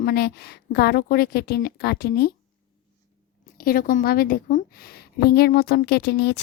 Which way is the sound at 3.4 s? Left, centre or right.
Left.